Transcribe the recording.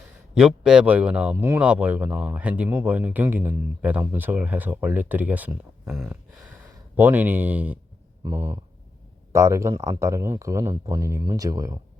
역배 보이거나 무나 보이거나 핸디무 보이는 경기는 배당 분석을 해서 올려드리겠습니다. 본인이 뭐 따르건 안 따르건 그거는 본인이 문제고요.